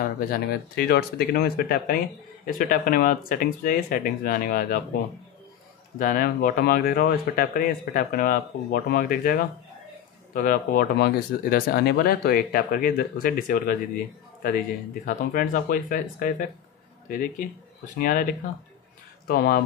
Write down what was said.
पे जाने के बाद 3 डॉट्स पे दिख रहे होंगे, इस पर टैप करेंगे। इस पर टैप करने के बाद सेटिंग्स पे जाइए। सेटिंग्स में आने के बाद आपको जाना है, वाटर मार्क दिख रहा हो, इस पर टैप करिए। इस पर टैप करने के बाद आपको वाटर मार्क दिख जाएगा। तो अगर आपको वाटर मार्क इधर से अनेबल है तो एक टैप करके उसे डिसेबल कर दीजिए। दिखाता हूँ फ्रेंड्स आपको इसका इफेक्ट। तो ये देखिए कुछ नहीं आ रहा है लिखा। तो हम।